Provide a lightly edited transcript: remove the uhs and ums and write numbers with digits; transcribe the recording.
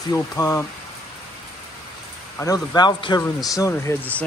Fuel pump. I know the valve cover in the cylinder head's the